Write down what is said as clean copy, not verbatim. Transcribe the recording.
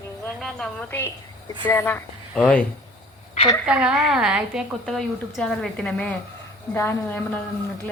నిజంగా నమ్ముతే పిచ్చిదానా. ఓయ్. కొత్తగా యూట్యూబ్ ఛానల్ పెట్టినామే, దాని ఏమన్నా.